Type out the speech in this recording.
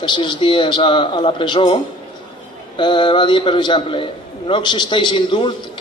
6 dies a la presó, va dir, per exemple: "No existeix indult.